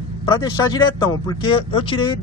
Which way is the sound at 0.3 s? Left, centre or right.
Centre.